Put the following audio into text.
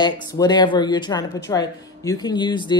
whatever you're trying to portray. You can use this.